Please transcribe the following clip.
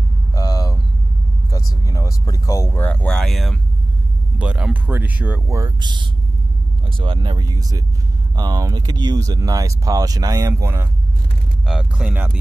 Because, you know, it's pretty cold where I am. But I'm pretty sure it works. Like so, I never use it. It could use a nice polish, and I am going to clean out the